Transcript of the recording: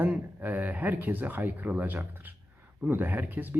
Herkese haykırılacaktır. Bunu da herkes.